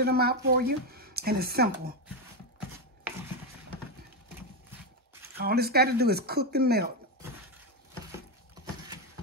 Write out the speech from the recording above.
Them out for you, and it's simple. All it's got to do is cook and melt.